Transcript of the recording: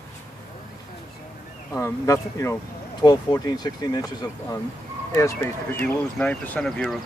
Nothing, you know, 12, 14, 16 inches of airspace, because you lose 9% of your